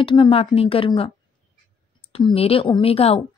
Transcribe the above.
तुम्हें माफ नहीं करूंगा। तुम मेरे ओमेगा हो।